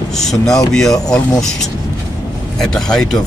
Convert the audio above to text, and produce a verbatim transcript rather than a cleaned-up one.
So now we are almost at a height of